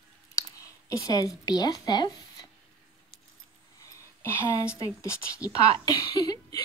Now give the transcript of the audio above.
It says BFF. It has like this teapot.